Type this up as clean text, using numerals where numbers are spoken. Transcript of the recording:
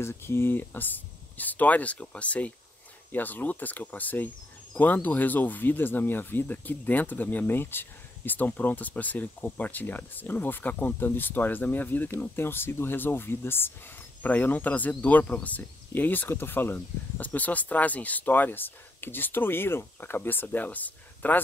Que as histórias que eu passei e as lutas que eu passei, quando resolvidas na minha vida, aqui dentro da minha mente, estão prontas para serem compartilhadas. Eu não vou ficar contando histórias da minha vida que não tenham sido resolvidas para eu não trazer dor para você. E é isso que eu estou falando. As pessoas trazem histórias que destruíram a cabeça delas. Trazem